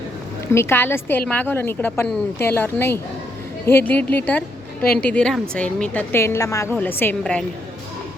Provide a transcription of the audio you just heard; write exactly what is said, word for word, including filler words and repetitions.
मी कालच तेल मागवलं आणि इकडं पण तेलावर नाही. हे दीड लिटर ट्वेंटी दिरहमचं आहे. मी तर टेनला मागवलं, सेम ब्रँड.